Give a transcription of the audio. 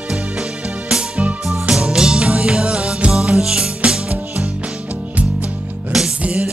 Холодная ночь.